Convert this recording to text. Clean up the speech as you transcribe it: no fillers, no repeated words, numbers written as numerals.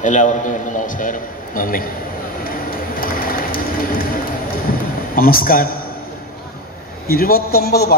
എല്ലാവർക്കും എന്റെ നമസ്കാരം, നന്ദി. നമസ്കാരം. 29.